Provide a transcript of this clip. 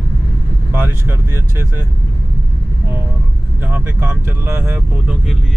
बारिश कर दी अच्छे से। और जहाँ पे काम चल रहा है पौधों के लिए।